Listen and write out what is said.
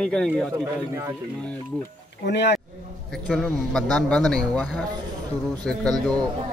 नहीं करेंगे आज की तारीख में वोट। एक्चुअल में मतदान बंद नहीं हुआ है। शुरू से कल जो।